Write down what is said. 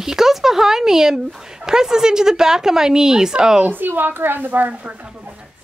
He goes behind me and presses into the back of my knees. Oh. Lucy walk around the barn for a couple minutes.